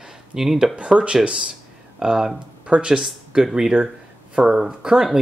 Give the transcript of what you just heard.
You need to purchase GoodReader for currently